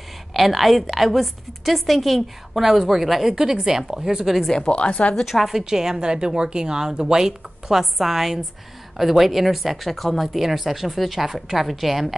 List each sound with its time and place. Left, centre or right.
0.3 s a woman's voice: centre
4.6 s speech: left
5.2 s a woman's voice: centre
5.6 s a woman's voice: centre